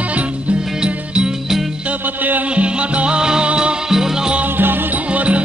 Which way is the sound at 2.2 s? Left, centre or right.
Right.